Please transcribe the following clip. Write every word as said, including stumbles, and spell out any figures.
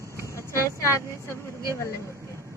अच्छा, ऐसे आदमी सब मुर्गे वाले होते हैं।